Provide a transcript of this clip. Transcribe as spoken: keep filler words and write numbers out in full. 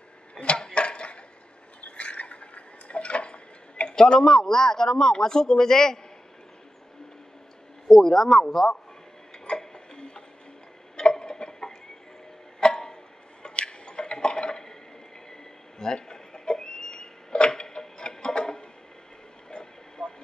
Cho nó mỏng ra, cho nó mỏng ra xúc nó mới dễ. Ủi nó mỏng xuống. Đấy.